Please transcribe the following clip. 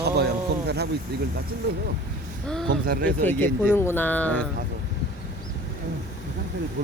봐봐요. 검사를 하고 있어. 이걸 다 찔러서 검사를 해서 이렇게 이게 이제 보는구나. 네, 봐서 그 상태를.